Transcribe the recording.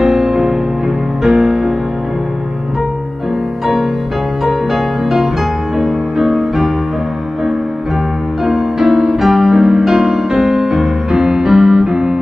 (no speech)